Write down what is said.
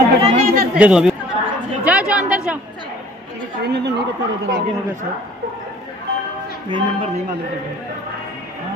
दे दो अभी। जाओ जाओ अंदर जाओ। ट्रेन नंबर नहीं बता रहे, आगे होगा sir. Train number नहीं मालूम।